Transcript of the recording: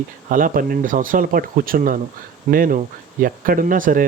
అలా 12 సంవత్సరాల పాటు కూర్చున్నాను. నేను ఎక్కడున్నా సరే.